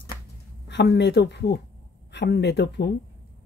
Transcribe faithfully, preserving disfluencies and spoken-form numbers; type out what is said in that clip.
한 매듭 후, 한 매듭 후.